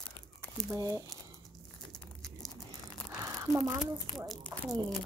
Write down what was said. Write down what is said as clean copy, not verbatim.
But my mom is like cleaning.